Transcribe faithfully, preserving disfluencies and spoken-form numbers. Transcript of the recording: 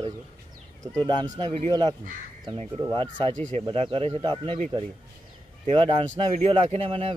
છે, તો તું ડાન્સના વિડીયો લાખ. તમે કીધું વાત સાચી છે, બધા કરે છે તો આપણે બી કરીએ. તેવા ડાન્સના વિડીયો લાખીને મને.